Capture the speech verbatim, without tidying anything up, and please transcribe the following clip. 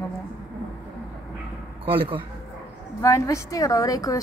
Koliko? dvaindvajset evrov, rekel je.